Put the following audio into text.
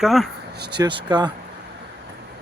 Ścieżka.